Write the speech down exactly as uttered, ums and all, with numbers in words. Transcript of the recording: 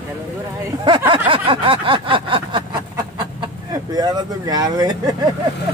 Jalur ae. Biar tunggale.